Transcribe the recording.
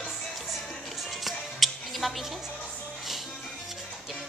Kiss, kiss, kiss. You give mommy a kiss? Give me.